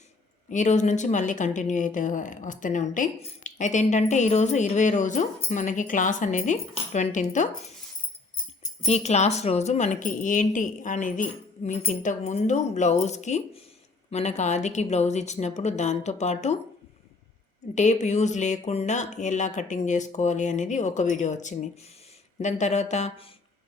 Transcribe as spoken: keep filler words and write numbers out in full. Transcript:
ఈ రోజు నుంచి మళ్ళీ కంటిన్యూ అయితే వస్తూనే ఉంటాయి. అయితే ఏంటంటే ఈరోజు ఇరవై రోజు మనకి క్లాస్ అనేది ట్వంటీన్త్. ఈ క్లాస్ రోజు మనకి ఏంటి అనేది మీకు ఇంతకుముందు బ్లౌజ్కి మనకు ఆదికి బ్లౌజ్ ఇచ్చినప్పుడు దాంతోపాటు టేప్ యూజ్ లేకుండా ఎలా కటింగ్ చేసుకోవాలి అనేది ఒక వీడియో వచ్చింది. దాని తర్వాత.